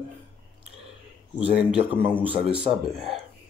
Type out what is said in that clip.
Vous allez me dire comment vous savez ça, ben,